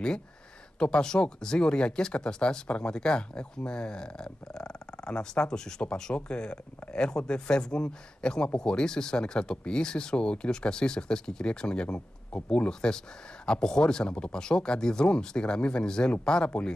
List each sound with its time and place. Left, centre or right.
0.7 s speech: centre